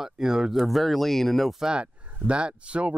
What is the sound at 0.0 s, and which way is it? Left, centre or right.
Speech, centre.